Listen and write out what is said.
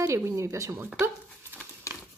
Quindi mi piace molto.